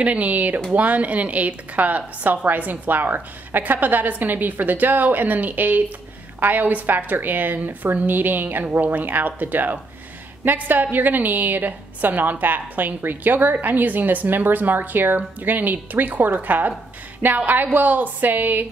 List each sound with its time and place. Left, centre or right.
0.0 s a woman's voice: right